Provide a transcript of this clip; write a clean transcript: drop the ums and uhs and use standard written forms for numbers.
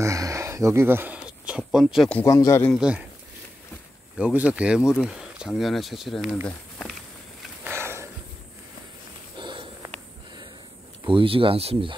여기가 첫 번째 구강자리인데 여기서 대물을 작년에 채취를 했는데 보이지가 않습니다.